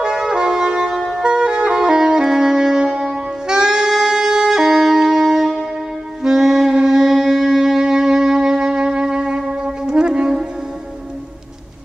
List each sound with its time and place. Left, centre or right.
0.0 s brass instrument: centre
1.1 s saxophone: centre
3.9 s music: centre
5.1 s wind instrument: centre
6.2 s saxophone: centre